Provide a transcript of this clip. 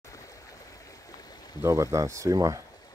Dobar dan svima.